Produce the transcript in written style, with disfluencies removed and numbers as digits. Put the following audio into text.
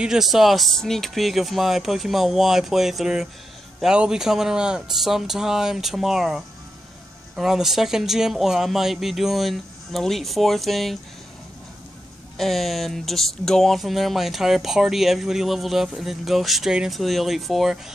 You just saw a sneak peek of my Pokemon Y playthrough. That will be coming around sometime tomorrow. Around the second gym, or I might be doing an Elite Four thing and just go on from there. My entire party, everybody leveled up, and then go straight into the Elite Four.